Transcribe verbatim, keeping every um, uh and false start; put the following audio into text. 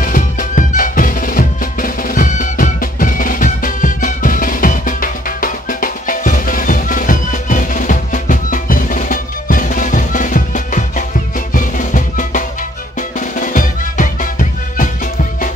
(no speech)